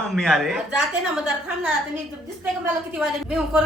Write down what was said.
Mummy अरे. जाते ना मग, जरा थांब ना. आता मी दिसतंय का मला किती वाजले? भुईमुग करून.